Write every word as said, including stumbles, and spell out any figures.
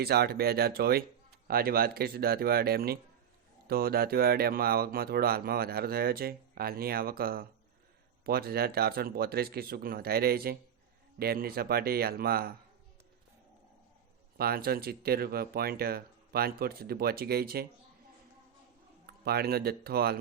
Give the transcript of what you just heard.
આઠ બે હજાર ચોવીસ. આજે વાત કરીશું દાંતીવાડા ડેમની. તો દાંતીવાડા ડેમમાં આવકમાં થોડો હાલમાં વધારો થયો છે. હાલની આવક પાંચ હજાર ચારસો પોત્રીસ ક્યુસેક નોંધાઈ રહી છે. ડેમની સપાટી હાલમાં પાંચસો સિત્તેર પોઈન્ટ પાંચ ફૂટ સુધી પહોંચી ગઈ છે. પાણીનો જથ્થો હાલ.